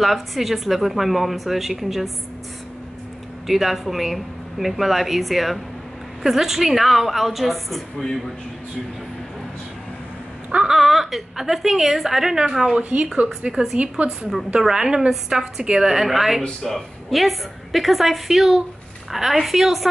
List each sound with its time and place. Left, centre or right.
0.0 s a woman's voice: centre
3.4 s a woman's voice: centre
10.6 s a woman's voice: centre
12.7 s a woman's voice: right
14.6 s a woman's voice: centre